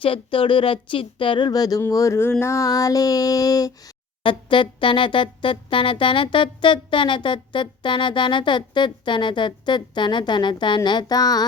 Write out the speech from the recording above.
ரட்சித்தொடு ரட்சித்தருள்வதும் ஒரு நாளே. தத்தத்தன தத்தத்தன தன தத்தத்தன தத்தத்தன தன தத்தத்தன தத்தத்தன தன தன.